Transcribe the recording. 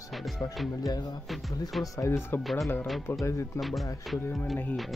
Satisfaction मिल जाएगा आपको। भले थोड़ा साइज़ इसका बड़ा लग रहा है पर गाइस इतना बड़ा एक्चुअली में नहीं है।